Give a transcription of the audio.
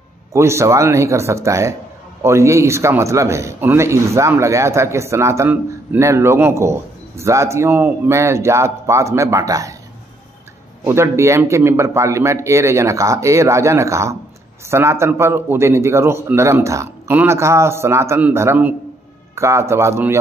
कोई सवाल नहीं कर सकता है और ये इसका मतलब है। उन्होंने इल्ज़ाम लगाया था कि सनातन ने लोगों को जातियों में, जात पात में बांटा है। उधर DMK member parliament ए राजा ने कहा, सनातन पर उदयनिधि का रुख नरम था। उन्होंने कहा, सनातन धर्म का तवाज़ुन या।